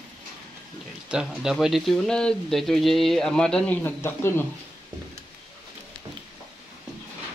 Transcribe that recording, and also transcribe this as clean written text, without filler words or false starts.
Ita, dapat dito na, dito jay amada ni nagdakkel, no.